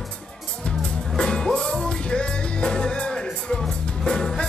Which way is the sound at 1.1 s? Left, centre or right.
Centre.